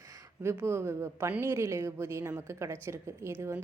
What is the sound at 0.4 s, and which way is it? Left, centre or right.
A woman's voice, right.